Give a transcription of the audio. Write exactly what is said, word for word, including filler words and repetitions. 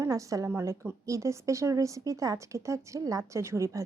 আসসালামু আলাইকুম। ঈদের স্পেশাল রেসিপিতে আজকে থাকছে লাচ্চা ঝুরি ভাজি।